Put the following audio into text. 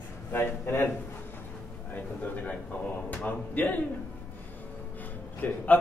Right, and then I control the like mom. Yeah. Okay.